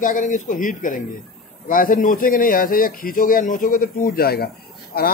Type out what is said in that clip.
क्या करेंगे, इसको हीट करेंगे। अब ऐसे नोचेंगे नहीं, ऐसे या खींचोगे या नोचोगे तो टूट जाएगा। आराम।